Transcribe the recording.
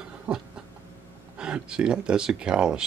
See that? That's a callus.